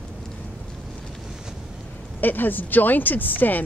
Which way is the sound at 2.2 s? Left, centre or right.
Left.